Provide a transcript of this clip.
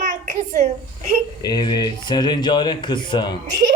Kızım. Evet, sen rengarenk kızsın.